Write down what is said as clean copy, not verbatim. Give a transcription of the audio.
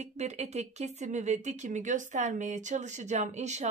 Bir etek kesimi ve dikimi göstermeye çalışacağım inşallah.